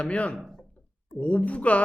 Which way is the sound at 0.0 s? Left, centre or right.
Left.